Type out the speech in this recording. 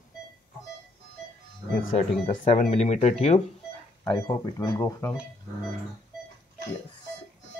Inserting the 7 millimeter tube. I hope it will go from, yes.